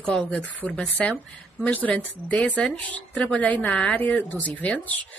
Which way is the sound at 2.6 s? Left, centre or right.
Centre.